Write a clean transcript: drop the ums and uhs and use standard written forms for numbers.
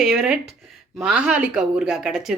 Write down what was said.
Favourite மாகாளிக்கா ஊறுகாய் கிடச்சிது.